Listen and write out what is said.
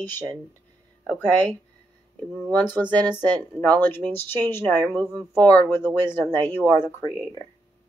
Okay? Once was innocent, knowledge means change now. You're moving forward with the wisdom that you are the creator.